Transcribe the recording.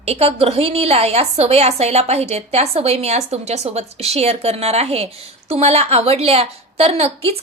एका गृहिणीला या सवय असायला पाहिजेत, त्या सवय मी आज तुमच्यासोबत शेअर करणार आहे. तुम्हाला आवडल्या तर नक्कीच.